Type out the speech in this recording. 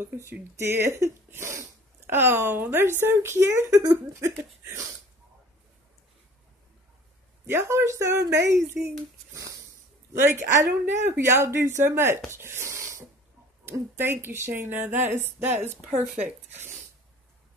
Look what you did. Oh, they're so cute. Y'all are so amazing. Like, I don't know. Y'all do so much. Thank you, Shayna. That is perfect.